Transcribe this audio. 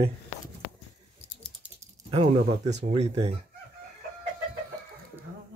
I don't know about this one. What do you think?